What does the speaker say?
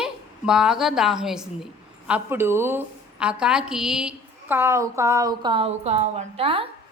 బాగా దాహం వేసింది. అప్పుడు ఆ కాకి కావు కావు కావు కావు అంట.